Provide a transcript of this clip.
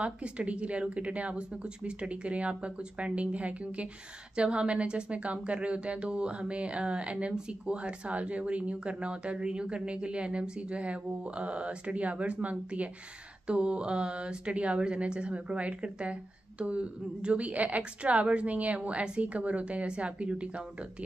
आपकी स्टडी के लिए एलोकेटेड है, आप उसमें कुछ भी स्टडी करें, आपका कुछ पेंडिंग है, क्योंकि जब हम NHS में काम कर रहे होते हैं तो हमें NMC को हर साल जो है वो रिन्यू करना होता है। रिन्यू करने के लिए NMC जो है वो स्टडी आवर्स मांगती है, तो study hours NHS हमें प्रोवाइड करता है। तो जो भी एक्स्ट्रा आवर्स नहीं है वो ऐसे ही कवर होते हैं जैसे आपकी ड्यूटी काउंट होती है।